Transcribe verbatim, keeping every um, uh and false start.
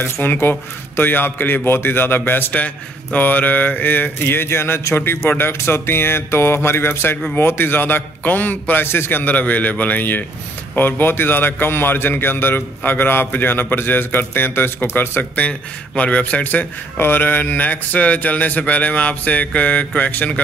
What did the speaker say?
Phone को, तो ये आपके लिए बहुत ही ज़्यादा बेस्ट है। और ये जो है ना छोटी प्रोडक्ट्स होती हैं तो हमारी वेबसाइट पे बहुत ही ज़्यादा कम प्राइसेस के अंदर अवेलेबल हैं ये, और बहुत ही ज़्यादा कम मार्जिन के अंदर अगर आप जो है ना परचेज़ करते हैं तो इसको कर सकते हैं हमारी वेबसाइट से। और नेक्स्ट चलने से पहले मैं आपसे एक क्वेश्चन।